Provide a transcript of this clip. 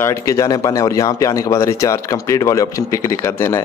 Side के जाने पाने और यहाँ पे आने के बाद रिचार्ज कंप्लीट वाले ऑप्शन पे क्लिक कर देना है।